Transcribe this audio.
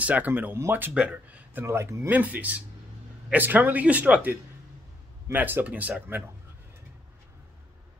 Sacramento much better than I like Memphis, as currently constructed, matched up against Sacramento.